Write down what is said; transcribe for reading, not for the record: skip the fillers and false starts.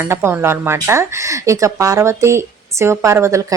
మండపంలో అనమాట. ఇక పార్వతి శివపార్వతుల.